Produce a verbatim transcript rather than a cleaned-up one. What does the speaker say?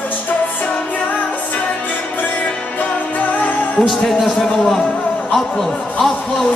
Уште еднаш ве молам, аплауз, аплауз.